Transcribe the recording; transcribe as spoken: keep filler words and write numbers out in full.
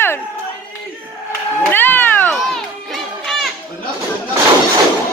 No!